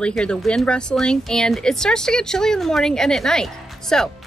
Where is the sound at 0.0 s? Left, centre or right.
Centre.